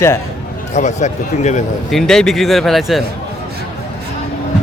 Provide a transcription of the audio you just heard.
খাবার চারটে, তিনটে বেচা। তিনটাই বিক্রি করে ফেলাইছেন।